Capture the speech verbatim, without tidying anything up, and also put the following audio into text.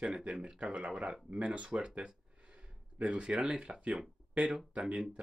Del mercado laboral menos fuertes reducirán la inflación, pero también.